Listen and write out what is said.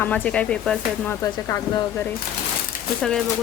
कामाचे काही पेपर्स आहेत, महत्त्वाचे कागद वगैरे, ते सगळे बघू.